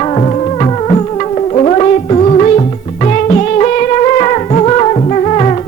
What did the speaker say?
ওরে তুই চেঙ্গেরা।